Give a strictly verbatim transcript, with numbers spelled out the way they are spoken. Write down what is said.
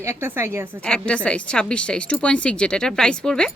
একটা সাইজে আছে। একটা সাইজ, ছাব্বিশ size, two point six যেটা, এটার প্রাইস পড়বে?